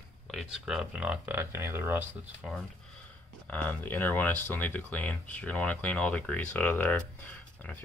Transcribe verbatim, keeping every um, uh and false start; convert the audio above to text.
Light scrub to knock back any of the rust that's formed. Um, the inner one I still need to clean, so you're gonna wanna clean all the grease out of there. And if you